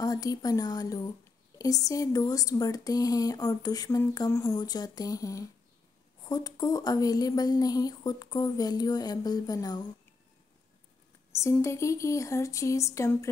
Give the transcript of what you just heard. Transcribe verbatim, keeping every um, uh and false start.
आदी बना लो, इससे दोस्त बढ़ते हैं और दुश्मन कम हो जाते हैं। ख़ुद को अवेलेबल नहीं, ख़ुद को वैल्यूएबल बनाओ। ज़िंदगी की हर चीज़ टेम्परेरी।